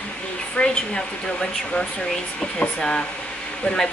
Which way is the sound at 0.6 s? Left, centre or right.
Left.